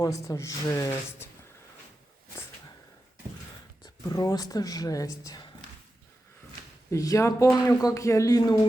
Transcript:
Просто жесть. Це просто жесть. Я помню, как я Лину.